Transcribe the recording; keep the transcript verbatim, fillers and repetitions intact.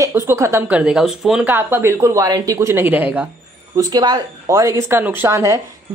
उसको ख़त्म कर देगा, उस फ़ोन का आपका बिल्कुल वारंटी कुछ नहीं रहेगा। उसके बाद और एक इसका नुकसान है।